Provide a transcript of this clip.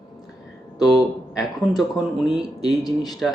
তো এখন যখন উনি এই জিনিসটা